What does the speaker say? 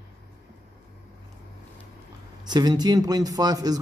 17.5 is.